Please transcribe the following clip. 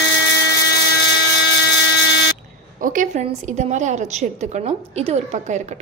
Okay friends, இதை மாதிரி அரைச்சி எடுத்துக்கணும். இது ஒரு பக்கம் இருக்கட்டும்.